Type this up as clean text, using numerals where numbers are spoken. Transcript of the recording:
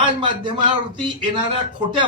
माध्यमावरती येणाऱ्या खोट्या.